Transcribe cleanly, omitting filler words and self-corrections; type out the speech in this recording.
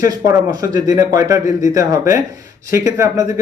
বিশেষ পরামর্শ যে দিনে কয়টা ড্রিল দিতে হবে, সেক্ষেত্রে আপনাদেরকে।